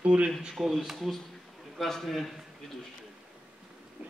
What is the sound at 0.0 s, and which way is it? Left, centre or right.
Speech, right.